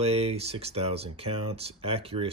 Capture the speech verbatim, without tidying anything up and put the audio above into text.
six thousand counts, accuracy.